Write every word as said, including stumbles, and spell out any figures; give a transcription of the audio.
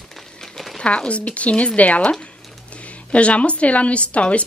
Tá? Os biquínis dela. Eu já mostrei lá no Stories.